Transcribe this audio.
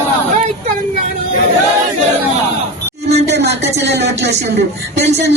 జై తెలంగాణ. అంటే మా అక్క చెల్లెలు ఓట్లేసిండ్రు, పెన్షన్.